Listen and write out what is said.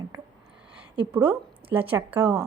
ఇప్పుడు ఇలా చెక్క.